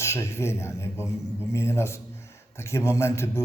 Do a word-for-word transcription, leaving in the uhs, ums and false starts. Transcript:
Otrzeźwienia, nie? Bo, bo mnie nieraz takie momenty były.